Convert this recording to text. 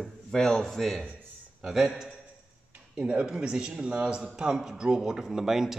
Valve there. Now that in the open position allows the pump to draw water from the main tank.